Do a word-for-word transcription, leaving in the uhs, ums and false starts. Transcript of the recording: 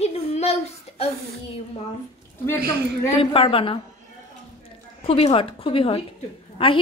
Most of you, Mom. তুমি একদম তুমি পারবা না, খুবই হট, খুবই হট।